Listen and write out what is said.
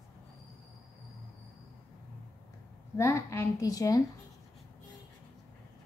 The antigen.